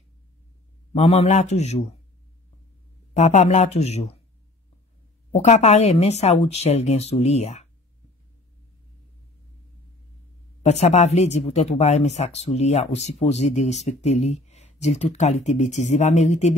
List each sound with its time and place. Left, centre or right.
0.9 s speech: centre
3.2 s speech: left
5.3 s speech: left
10.6 s speech: left